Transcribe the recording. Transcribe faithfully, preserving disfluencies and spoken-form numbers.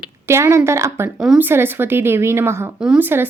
त्यानंतर आपण ओम सरस्वती देवी नमः, ओम सरस्वती.